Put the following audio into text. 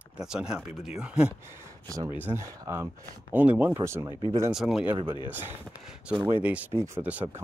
That's unhappy with you for some reason. Only one person might be, but then suddenly everybody is. So in a way, they speak for the subconscious.